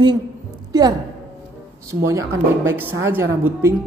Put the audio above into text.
Pink, biar semuanya akan baik-baik saja, rambut pink.